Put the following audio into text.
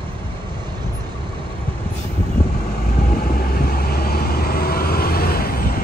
(no speech)